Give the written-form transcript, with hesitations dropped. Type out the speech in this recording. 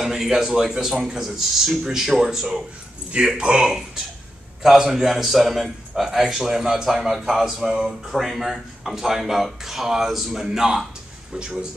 Sediment. You guys will like this one because it's super short, so get pumped. Cosmogenic sediment. Actually, I'm not talking about Cosmo Kramer. I'm talking about cosmonaut, which was